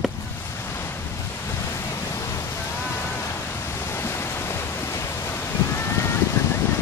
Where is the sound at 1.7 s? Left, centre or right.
Left.